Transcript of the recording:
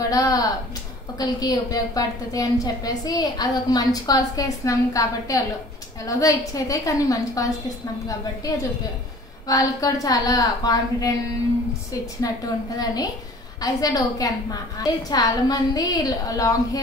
కూడా ఒకరికి ఉపయోగపడుతుంది అని చెప్పేసి, అది ఒక మంచి కాజ్కే ఇస్తున్నాం కాబట్టి, ఎలాగో ఇచ్చేదే కానీ మంచి కాజ్కి ఇస్తున్నాం కాబట్టి అది వాళ్ళకి కూడా చాలా కాన్ఫిడెన్స్ ఇచ్చినట్టు ఉంటుందని I said okay అనమా. అంటే చాలామంది లాంగ్ హెయిర్.